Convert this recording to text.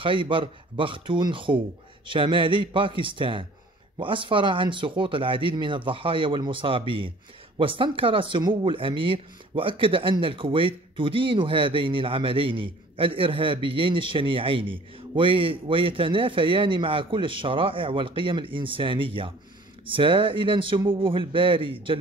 خيبر بختونخو شمالي باكستان، وأسفر عن سقوط العديد من الضحايا والمصابين. واستنكر سمو الأمير وأكد أن الكويت تدين هذين العملين الإرهابيين الشنيعين ويتنافيان مع كل الشرائع والقيم الإنسانية، سائلا سموه الباري جل.